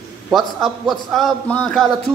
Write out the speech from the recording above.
What's up, what's up, mga kalatu?